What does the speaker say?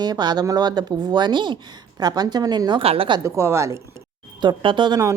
పాదముల వద్ద పువ్వు అని ప్రపంచము నిన్ను కళ్ళకు అద్దుకోవాలి. తుట్టతుదను.